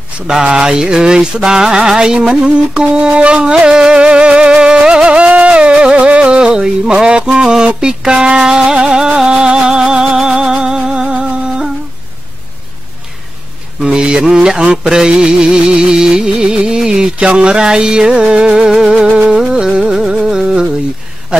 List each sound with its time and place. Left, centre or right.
0.3 s speech: centre
3.3 s music: right
13.8 s speech: right
15.0 s music: centre
15.7 s speech: centre
19.0 s music: right
20.2 s a sound: centre